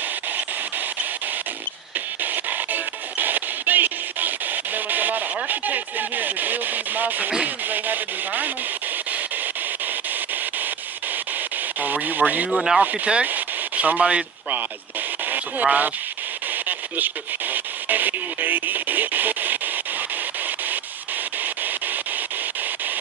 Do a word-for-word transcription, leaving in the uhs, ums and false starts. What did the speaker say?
There was a lot of architects in here to build these mausoleums. They had to design them. Well, were you were you an architect? Somebody surprised. Surprised? Description.